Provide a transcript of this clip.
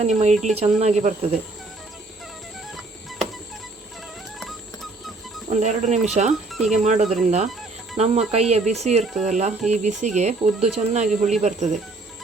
ನಿಮ್ಮ ಇಡ್ಲಿ ಚೆನ್ನಾಗಿ ಬರ್ತದೆ. ಒಂದೆರಡು ನಿಮಿಷ ಹೀಗೆ ಮಾಡೋದ್ರಿಂದ ನಮ್ಮ ಕೈಯ ಬಿಸಿ ಇರ್ತದಲ್ಲ, ಈ ಬಿಸಿಗೆ ಉದ್ದು ಚೆನ್ನಾಗಿ ಹುಳಿ ಬರ್ತದೆ.